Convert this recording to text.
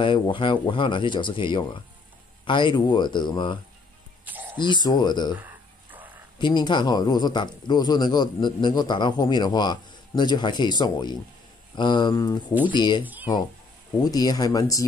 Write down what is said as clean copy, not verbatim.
哎，我还有哪些角色可以用啊？埃鲁尔德吗？伊索尔德，拼拼看哈。如果说能够打到后面的话，那就还可以算我赢。蝴蝶哦，蝴蝶还蛮机。